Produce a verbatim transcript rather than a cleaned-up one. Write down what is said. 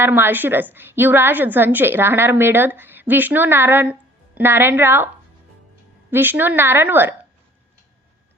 माळशिरस, युवराज झंजे राहणार मेडद, विष्णू नारायण नारायणराव विष्णू नारणवर.